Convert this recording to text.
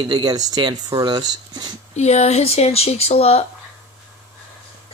To get a stand for this. Yeah, his hand shakes a lot.